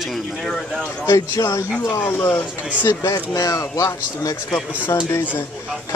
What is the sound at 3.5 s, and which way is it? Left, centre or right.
Speech, left.